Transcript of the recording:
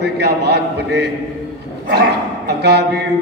क्या बात बने। अकाबिर।